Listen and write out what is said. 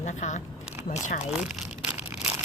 นะคะ มาใช้